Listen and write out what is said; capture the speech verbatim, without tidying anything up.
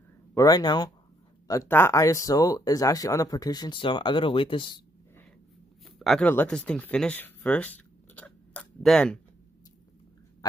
But right now, like that I S O is actually on the partition, so I gotta wait this. I gotta let this thing finish first. Then I